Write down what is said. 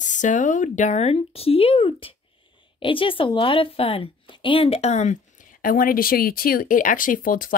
So darn cute. It's just a lot of fun. And I wanted to show you too, it actually folds flat.